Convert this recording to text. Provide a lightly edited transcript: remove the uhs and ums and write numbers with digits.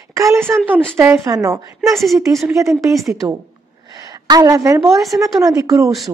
Κάλεσαν τον Στέφανο να συζητήσουν για την πίστη του, αλλά δεν μπόρεσαν να τον αντικρούσουν.